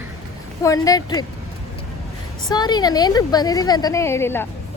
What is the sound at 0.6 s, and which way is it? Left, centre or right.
Speech, centre.